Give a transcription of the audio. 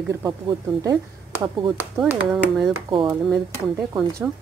దగ్గర పప్పు గుత్తుంటే పప్పు గుత్తుతో ఈ విధంగా మెదుపుకోవాలి. మెదుపుకుంటే కొంచెం.